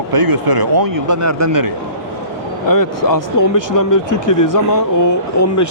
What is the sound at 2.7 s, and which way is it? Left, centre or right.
Speech, left.